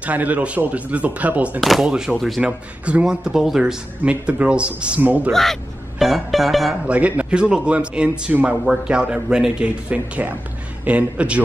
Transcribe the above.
Tiny little shoulders, little pebbles into boulder shoulders, you know? Because we want the boulders, make the girls smolder. Huh? Huh? Huh? Like it? Here's a little glimpse into my workout at Renegade Fit Camp in Georgia.